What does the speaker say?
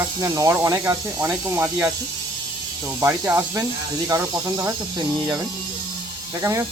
নর অনেক আছে, অনেক মাদি আছে। তো বাড়িতে আসবেন, যদি কারোর পছন্দ হয় তো সে নিয়ে যাবেন। দেখ আমি।